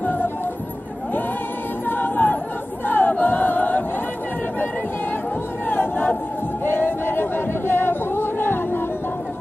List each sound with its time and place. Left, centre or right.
0.0 s music: left
1.9 s music: left
2.9 s choir: left
5.7 s a sound: left